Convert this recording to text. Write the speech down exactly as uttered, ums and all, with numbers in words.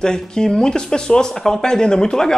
Que muitas pessoas acabam perdendo, é muito legal.